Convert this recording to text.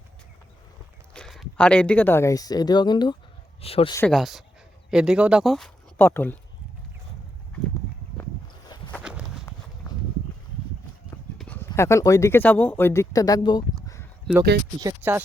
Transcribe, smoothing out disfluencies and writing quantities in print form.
আর এদিকে দেখো গাইস, এদিকেও কিন্তু সর্ষে গাছ, এদিকেও দেখো পটল। এখন ওইদিকে যাব, ওই দিকটা দেখবো লোকে কিসের চাষ।